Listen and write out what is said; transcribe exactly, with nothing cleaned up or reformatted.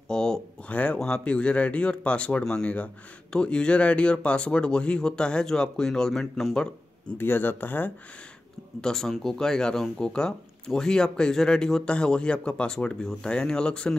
और है वहाँ पे यूज़र आईडी और पासवर्ड मांगेगा। तो यूज़र आईडी और पासवर्ड वही होता है जो आपको इनरोलमेंट नंबर दिया जाता है, दस अंकों का, ग्यारह अंकों का, वही आपका यूज़र आईडी होता है, वही आपका पासवर्ड भी होता है, यानी अलग से।